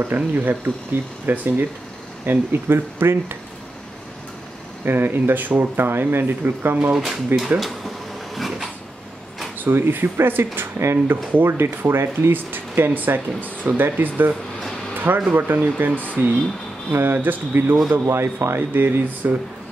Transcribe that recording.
Button, you have to keep pressing it and it will print in the short time, and it will come out with the yes. So if you press it and hold it for at least 10 seconds. So that is the third button. You can see just below the Wi-Fi there is